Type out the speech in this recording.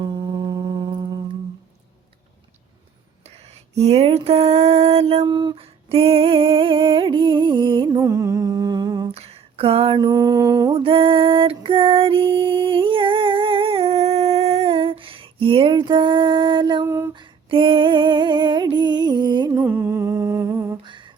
எழுத்தலம் தேடினும் காணுதற்கரிய, எழுதலம் தேடினும்.